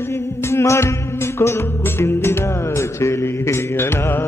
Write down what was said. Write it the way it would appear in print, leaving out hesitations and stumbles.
మరి కొరుక్కు తిందిరా చెలి అలా.